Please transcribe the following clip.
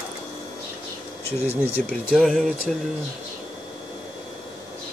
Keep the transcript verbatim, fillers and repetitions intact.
Через нити притягивателя.